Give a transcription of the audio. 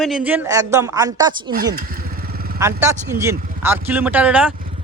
Engine, একদম untouch engine, untouch engine. আর kilometre এটা।